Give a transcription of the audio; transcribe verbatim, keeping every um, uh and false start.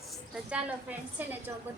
તો ચાલો ફ્રેન્ડ, છે ને જો.